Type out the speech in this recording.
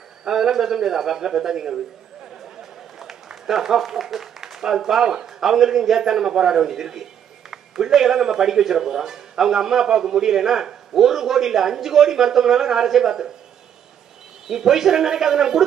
அதெல்லாம் பேச முடியாது. அப்படிலாம் பேசாதீங்க. அது பாவம், அவங்களுக்கும் சேர்த்தா நம்ம போராட வேண்டியது இருக்கு. பிள்ளைகளை நம்ம படிக்க வச்சிட போறோம். அவங்க அம்மா அப்பாவுக்கு முடியலைன்னா 1 கோடி இல்லை 5 கோடி மருத்துவமனால நான் அரசே பார்த்துருவேன். நீ பொய் சொல்ல நினைக்காத, நான்.